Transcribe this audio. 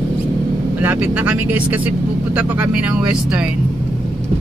Malapit na kami guys kasi pupunta pa kami ng Western.